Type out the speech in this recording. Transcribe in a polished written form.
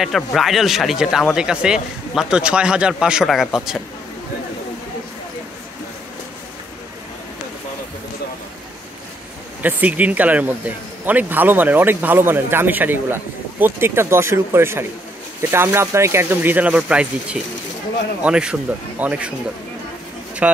একটা ব্রাইডাল শাড়ি যেটা আমাদের কাছে মাত্র 6500 টাকায় পাচ্ছেন। এটা সি গ্রিন কালারের মধ্যে, অনেক ভালো মানের, অনেক ভালো মানের দামি শাড়িগুলা, প্রত্যেকটা 10-এর উপরের শাড়ি, যেটা আমরা আপনাদেরকে একদম রিজনেবল প্রাইস দিচ্ছি। অনেক সুন্দর, অনেক সুন্দর।